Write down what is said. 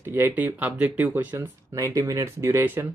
80 objective questions, 90 minutes duration.